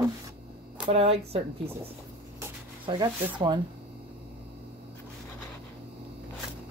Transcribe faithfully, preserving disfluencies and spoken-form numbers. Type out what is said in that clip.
But I like certain pieces. So I got this one.